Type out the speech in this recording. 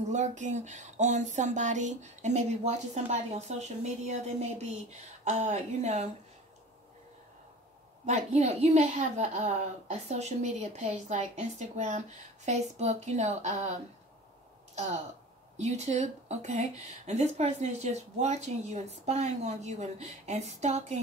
Lurking on somebody and maybe watching somebody on social media. They may be, you know, like, you know, you may have a social media page like Instagram, Facebook, you know, YouTube, okay? And this person is just watching you and spying on you and stalking.